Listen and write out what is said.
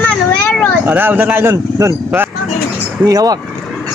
Manuel. Ala, una tayo nun. Nun. Hindi hawak.